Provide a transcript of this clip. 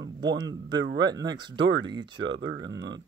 One, they're right next door to each other in the